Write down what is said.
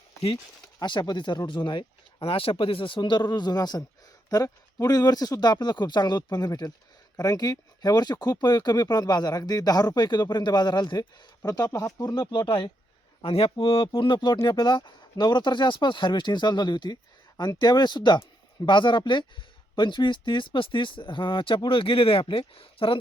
ही अशा पद्धतीचा route zone आहे आणि अशा पद्धतीचा सुंदर रूट झोन असेल तर पुढील वर्षीसुद्धा आपल्याला खूप चांगलं उत्पन्न भेटेल. कारण की ह्या वर्षी खूप कमी प्रमाणात बाजार, अगदी 10 रुपये किलोपर्यंत बाजार आले ते. परंतु आपला हा पूर्ण प्लॉट आहे आणि ह्या पूर्ण प्लॉटने आपल्याला नवरात्राच्या आसपास हार्वेस्टिंग चालू झाली होती आणि त्यावेळेससुद्धा बाजार आपले 25, 30, 35 च्या पुढे गेले नाही आपले. सरांना.